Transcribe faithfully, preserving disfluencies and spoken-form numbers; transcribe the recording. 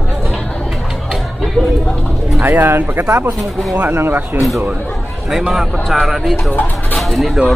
Ayan, pagkatapos mo kumuha ng rasyon doon, may mga kutsara dito, tinidor.